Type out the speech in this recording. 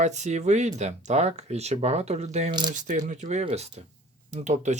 Вийде, так? І чи багато людей вони встигнуть вивезти? Ну, тобто,